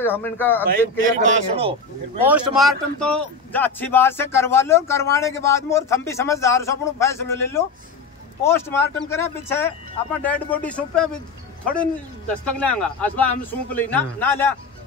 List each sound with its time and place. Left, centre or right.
0.0 s speech: centre
1.2 s a man's voice: right
2.2 s a man's voice: centre